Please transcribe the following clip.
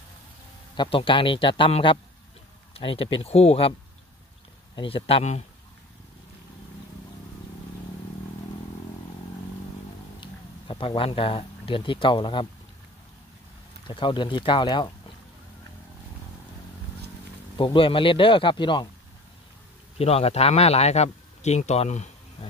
ครับ ตรงกลางนี้จะต่ำครับ อันนี้จะเป็นคู่ครับ อันนี้จะต่ำ ครับ ผักหวานก็เดือนที่ 9 แล้วครับ จะเข้าเดือนที่ 9 แล้ว ปลูกด้วยเมล็ดเด้อครับพี่น้อง พี่น้องก็ถามมาหลายครับ กิ่งตอน